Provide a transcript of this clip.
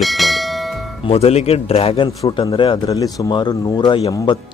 Click ಮಾಡಿ. ಮೊದಲಿಗೆ dragon fruit ಅಂದರೆ ಅದರಲ್ಲಿ ಸುಮಾರು 180.